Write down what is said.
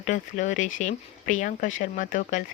ఫొటోస్లో రిషి ప్రియాంక శర్మతో కలిసి.